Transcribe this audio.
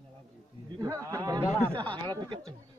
Gitu. Yang lebih kenceng.